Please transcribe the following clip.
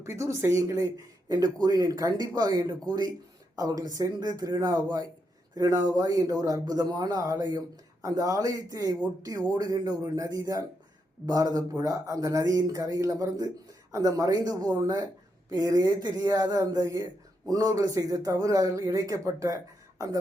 பிதுர் செய்யுங்களே என்று கூறினேன். கண்டிப்பாக என்று கூறி அவர்கள் சென்று திருநாவாய் என்ற ஒரு அற்புதமான ஆலயம். அந்த ஆலயத்தை ஒட்டி ஓடுகின்ற ஒரு நதிதான் பாரதப்புழா. அந்த நதியின் கரையில் அமர்ந்து அந்த மறைந்து போன பேரே தெரியாத அந்த முன்னோர்கள் செய்த தவறாக இழைக்கப்பட்ட அந்த